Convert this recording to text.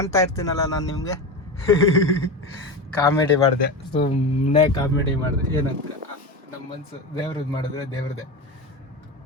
ಕಾಣ್ತಾ ಇರ್ತೀನಲ್ಲ ನಾನು ನಿಮಗೆ. ಕಾಮಿಡಿ ಮಾಡಿದೆ, ಸುಮ್ಮನೆ ಕಾಮಿಡಿ ಮಾಡಿದೆ. ಏನಂತ ನಮ್ಮ ಮನಸ್ಸು ದೇವ್ರದ್ದು ಮಾಡಿದ್ರೆ ದೇವ್ರದೇ.